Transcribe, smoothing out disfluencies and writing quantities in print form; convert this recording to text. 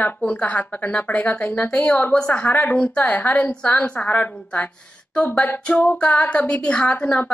आपको उनका हाथ पकड़ना पड़ेगा कहीं ना कहीं, और वो सहारा ढूंढता है, हर इंसान सहारा ढूंढता है। तो बच्चों का कभी भी हाथ ना।